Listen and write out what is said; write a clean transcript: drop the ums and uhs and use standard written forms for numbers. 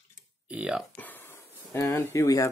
Yeah. And here we have